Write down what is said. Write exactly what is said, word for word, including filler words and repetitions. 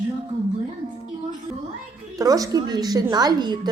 Трошки більше на літр.